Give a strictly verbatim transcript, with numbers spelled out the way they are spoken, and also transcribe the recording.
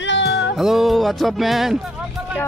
Hello, what's up, man?